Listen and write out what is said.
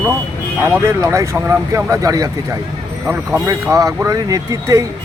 আমাদের লড়াই সংগ্রামকে আমরা জারি রাখতে চাই, কারণ কমরেড আকবর আলীর নেতৃত্বেই।